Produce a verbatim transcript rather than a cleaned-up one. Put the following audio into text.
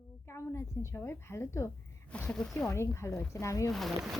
কেমন আছেন সবাই? ভালো তো? আশা করছি অনেক ভালো আছেন, আমিও ভালো আছি।